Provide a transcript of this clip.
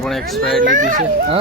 પણ એક સ્પ્રાઇટ લીધી છે. હા.